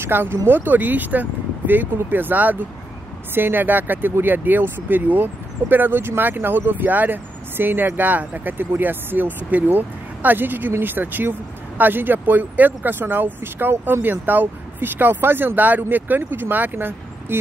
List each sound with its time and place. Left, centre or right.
0.0 s speech: right
0.5 s speech: right